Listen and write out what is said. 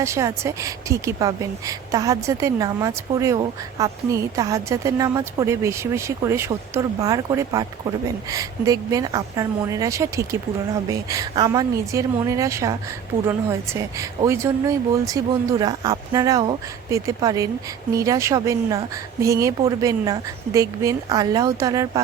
আশা আছে ঠিকই পাবেন। তাহাজ্জুদের নামাজ পড়েও আপনি তাহাজ্জুদের নামাজ পড়ে বেশি বেশি করে 70 বার করে পাঠ করবেন, দেখবেন আপনার মনের আশা ঠিকই পূরণ হবে। আমার নিজের মনের আশা পূরণ হয়েছে, ওই জন্যই বলছি বন্ধুরা, আপনারাও পেতে পারেন। নিরাশ হবেন না, ভেঙে পড়বেন না, দেখবেন আল্লাহ তাআলার।